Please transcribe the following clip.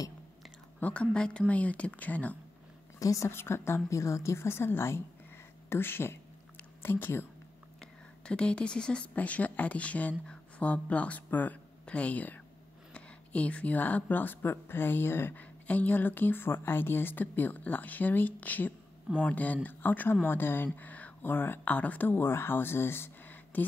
Welcome back to my YouTube channel. You can subscribe down below, give us a like, do share. Thank you. Today this is a special edition for Bloxburg player. If you are a Bloxburg player and you're looking for ideas to build luxury, cheap, modern, ultra-modern, or out-of-the-world houses, this